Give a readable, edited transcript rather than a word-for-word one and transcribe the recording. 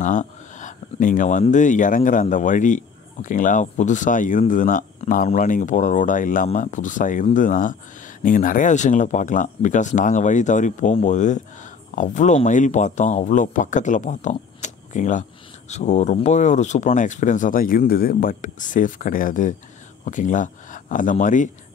நீங்கள் வந்து இறங்குற அந்த வழி, ஓகேங்களா, புதுசாக இருந்ததுன்னா, நார்மலாக நீங்கள் போகிற ரோடாக இல்லாமல் புதுசாக இருந்ததுன்னா நீங்கள் நிறையா விஷயங்களை பார்க்கலாம். Because நாங்கள் வழி தவறி போகும்போது அவ்வளோ மயில் பார்த்தோம், அவ்வளோ பக்கத்தில் பார்த்தோம், ஓகேங்களா. ஸோ ரொம்பவே ஒரு சூப்பரான எக்ஸ்பீரியன்ஸாக தான் இருந்தது. பட் சேஃப் கிடையாது, ஓகேங்களா. அந்த மாதிரி.